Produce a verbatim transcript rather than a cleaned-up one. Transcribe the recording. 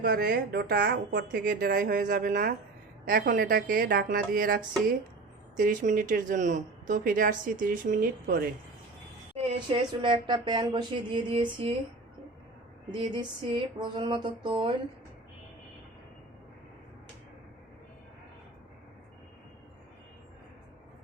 করে ডোটা উপর থেকে ড্রাই হয়ে যাবে না। এখন এটাকে ঢাকনা দিয়ে রাখছি তিরিশ মিনিটের জন্য। তো ফিরে আসছি তিরিশ মিনিট পরে। এসে চুলে একটা প্যান বসিয়ে দিয়ে দিয়েছি, দিয়ে দিচ্ছি প্রয়োজন মতো তৈল।